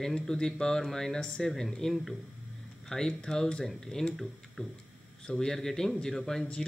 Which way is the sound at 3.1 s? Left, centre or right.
Centre.